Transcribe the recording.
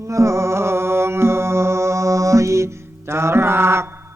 เอยจะรัก